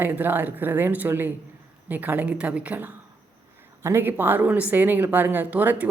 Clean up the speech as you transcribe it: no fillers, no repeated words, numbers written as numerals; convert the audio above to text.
எதிராக இருக்கிறதேன்னு சொல்லி நீ கலங்கி தவிக்கலாம். அன்னைக்கு பார்வோன் சேனைகளை பாருங்கள், துரத்தி.